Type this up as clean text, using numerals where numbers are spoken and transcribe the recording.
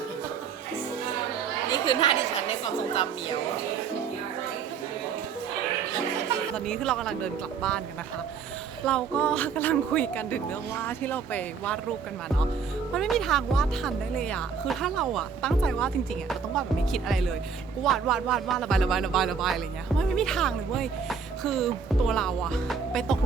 นี่คือหน้าดิฉันในความทรงจำเหมียว ตอนนี้คือเรากำลังเดินกลับบ้านกันนะคะ เราก็กำลังคุยกันถึงเรื่องว่าที่เราไปวาดรูปกันมาเนาะ มันไม่มีทางวาดทันได้เลยอะคือถ้าเราอะตั้งใจวาดจริงๆอะเราต้องวาดแบบไม่คิดอะไรเลยกูวาดวาดวาดวาดระบายระบายระบายระบายอะไรเงี้ยมันไม่มีทางเลยเว้ย คือตัวเราอะไปตก